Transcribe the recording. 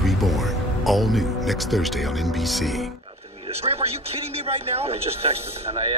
Reborn. All new next Thursday on NBC. Grandpa, are you kidding me right now? I just texted and I